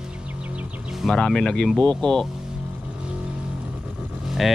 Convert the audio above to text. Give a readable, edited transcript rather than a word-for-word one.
Marami naging buko.